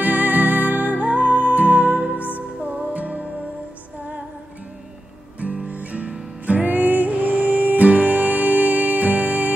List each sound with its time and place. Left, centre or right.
0.0 s music: right
5.4 s guitar: right
6.4 s music: right